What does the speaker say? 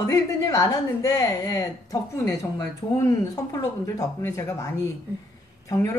저도 힘든 일 많았는데, 예, 덕분에 정말 좋은 선플로 분들 덕분에 제가 많이 격려를.